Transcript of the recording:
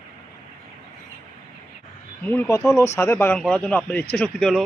মূল কথা হলো ছাদে বাগান করার জন্য আপনার ইচ্ছা শক্তিতে হলো।